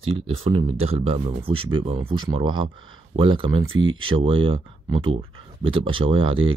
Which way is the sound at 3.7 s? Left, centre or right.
Right.